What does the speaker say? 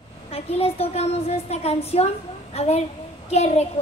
Aquí les tocamos esta canción, a ver qué recuerdan.